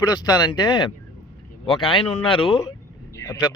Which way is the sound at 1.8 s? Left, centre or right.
Left.